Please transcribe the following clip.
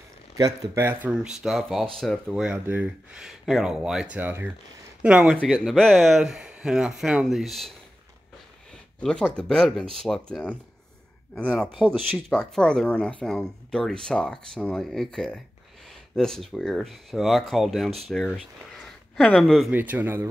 Got the bathroom stuff all set up the way I do. I got all the lights out here. Then I went to get in the bed and I found these. It looked like the bed had been slept in. And then I pulled the sheets back farther and I found dirty socks. I'm like, okay, this is weird. So I called downstairs and they moved me to another